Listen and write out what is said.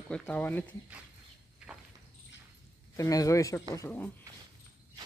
કોઈ તાવા નથી, તમે જોઈ શકો છો.